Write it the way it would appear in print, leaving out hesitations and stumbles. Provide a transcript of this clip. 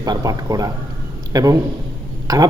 পাঠ করা এবং খারাপ।